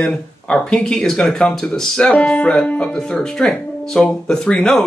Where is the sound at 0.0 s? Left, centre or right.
Centre.